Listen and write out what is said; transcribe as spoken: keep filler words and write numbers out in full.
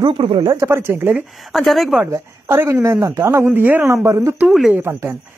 Group ಪುರಲ್ಲ ಅಂಚ ಪರಿಚಯ ಎಂಕ್ಲೆಗ್. ಅಂಚ ಅರೆಗ್ ಪಾಡ್ವೆ, ಅರೆಗ್ ಒಂಜಿ ಮೇನ್ ಅಂತ ಅಣ್ಣ ಒಂದು ಏರ ನಂಬರ್ ಒಂದು ತೂಲೆ ಪನ್ಪೇನ್.